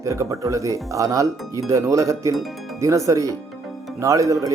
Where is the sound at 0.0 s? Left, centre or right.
Right.